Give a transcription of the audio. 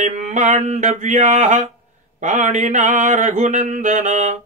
माण्डव्याः पाणिना Raghunandan.